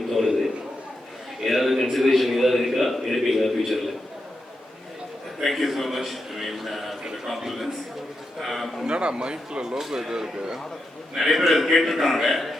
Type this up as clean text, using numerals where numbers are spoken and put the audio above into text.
தோணுது. ஏதாவது கன்சிடரேஷன் ஏதாவது இருக்கா? எடுப்பீங்களா ஃபியூச்சரில்? Thank you so much, I mean, for the compliments. என்னடா மைக்ல லோகோ இது இருக்கு? நிறைய பேர் அது கேட்டிருக்காங்க.